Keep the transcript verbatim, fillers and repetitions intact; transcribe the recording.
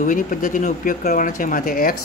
યુવીની પદ્ધતિનો ઉપયોગ કરવાનો છે, માટે એક્સ.